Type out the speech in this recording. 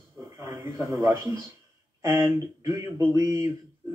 The Chinese and the Russians? And do you believe